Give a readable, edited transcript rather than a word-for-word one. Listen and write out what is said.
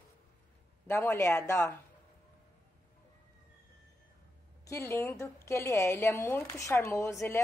Dá uma olhada, ó. Que lindo que ele é. Ele é muito charmoso, ele é